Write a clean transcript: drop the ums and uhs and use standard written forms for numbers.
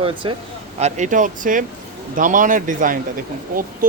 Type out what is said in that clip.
রয়েছে। আর এটা হচ্ছে দামানের ডিজাইনটা, দেখুন কত